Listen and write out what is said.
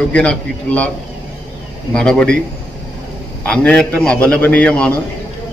അയോഗ്യനാക്കിയിട്ടുള്ള നടപടി അങ്ങേയറ്റം അപലപനീയമാണ്.